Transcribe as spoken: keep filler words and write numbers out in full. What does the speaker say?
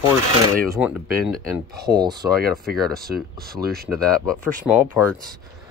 Fortunately, it was wanting to bend and pull, so I gotta figure out a solution to that. But for small parts,